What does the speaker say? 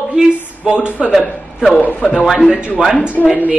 Please vote for the one that you want, and